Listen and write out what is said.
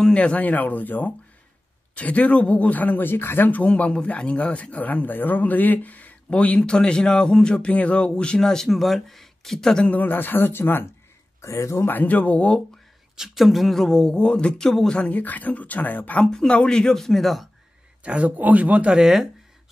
내산이라고 그러죠. 제대로 보고 사는 것이 가장 좋은 방법이 아닌가 생각을 합니다. 여러분들이 뭐 인터넷이나 홈쇼핑에서 옷이나 신발, 기타 등등을 다 사셨지만 그래도 만져보고 직접 눈으로 보고 느껴보고 사는 게 가장 좋잖아요. 반품 나올 일이 없습니다. 자, 그래서 꼭 이번 달에